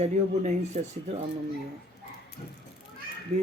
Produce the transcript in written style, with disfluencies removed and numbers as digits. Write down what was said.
Geliyor, bu neyin sesidir anlamıyor.